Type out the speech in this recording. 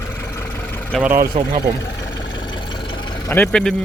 เดี๋ยวมารอชมครับผม อันนี้เป็นดิน